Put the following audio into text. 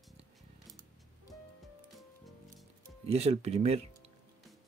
Y es el primer